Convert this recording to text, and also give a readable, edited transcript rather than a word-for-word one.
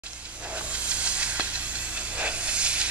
(no speech)